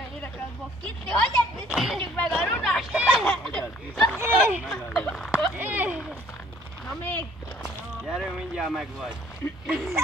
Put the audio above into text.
Kitti, hogyan tisztítjuk meg a rudat? Hogyan tisztítjuk meg a rudat? Na még! Gyerünk, mindjárt meg vagy.